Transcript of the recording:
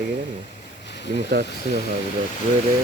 Görüyor musun? Yumurta arkasını yok abi burada. Bak böyle.